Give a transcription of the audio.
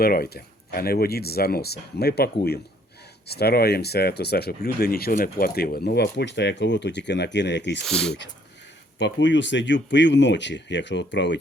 Забирайте, а не водіть за носа. Ми пакуємо. Стараємося, то все, щоб люди нічого не платили. Нова почта, як коли, то тільки накине якийсь кульочок. Пакую, сидю півночі, якщо відправить.